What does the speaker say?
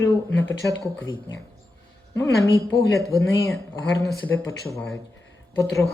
На початку квітня. Ну, на мій погляд, вони гарно себе почувають. Потрохи.